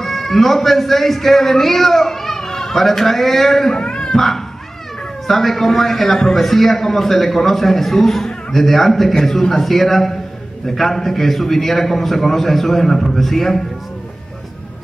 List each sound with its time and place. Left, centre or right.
0.0 s a man's voice: centre
3.8 s dog: centre
5.2 s a man's voice: centre